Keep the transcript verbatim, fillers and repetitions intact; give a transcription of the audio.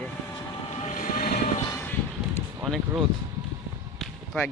অনেক রোদ। কয়েক।